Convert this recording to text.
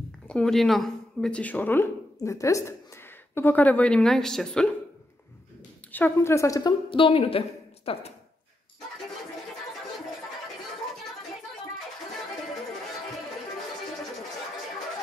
Cu urină bețișorul de test, după care voi elimina excesul. Și acum trebuie să așteptăm 2 minute. Start!